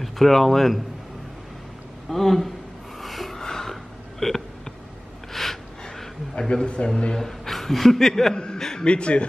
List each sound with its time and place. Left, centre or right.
0.0 s speech: centre
2.0 s speech: centre
3.0 s a sound: centre
3.3 s a sound: centre
4.2 s speech: centre
5.3 s a sound: centre
6.5 s a man's voice: left
7.2 s speech: centre
8.5 s chuckle: centre
8.8 s a man's voice: left